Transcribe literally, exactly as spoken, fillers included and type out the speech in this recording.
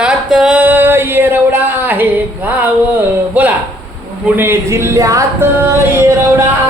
येरवडा आहे गाव. बोला, पुणे जिल्ह्यात येरवडा.